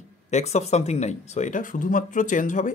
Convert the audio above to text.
X of something নাই। So এটা শুধুমাত্র চেঞ্জ হবে।